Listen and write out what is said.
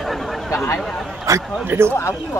Để được.